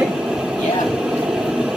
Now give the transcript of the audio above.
Yeah.